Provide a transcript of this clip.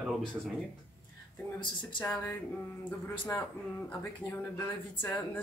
Dalo by se změnit? Tak my bychom si přáli do budoucna, aby knihovny byly více.